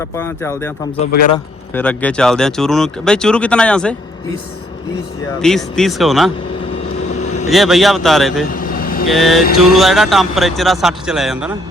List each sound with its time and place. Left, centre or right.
0.0 s speech: centre
1.7 s speech: centre
5.4 s speech: centre
7.1 s vehicle: left
7.5 s speech: centre
8.4 s vehicle: left
9.0 s speech: centre